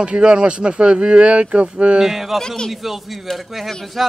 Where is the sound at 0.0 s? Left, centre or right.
Right.